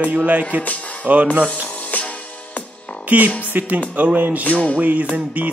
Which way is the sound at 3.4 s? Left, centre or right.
Right.